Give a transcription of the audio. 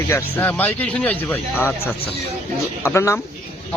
থেকে আসছেন? হ্যাঁ, মাইকে শুনে আইছি ভাই। আচ্ছা আচ্ছা, আপনার নাম?